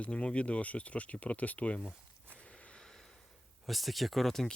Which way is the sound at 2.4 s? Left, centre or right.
Left.